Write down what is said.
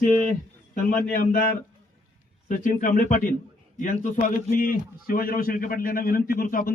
सन्माननीय आमदार सचिन कांबळे पाटील यांचं स्वागत मी शिवाजीराव शेळके पाटील यांना विनंती करतो. आपण.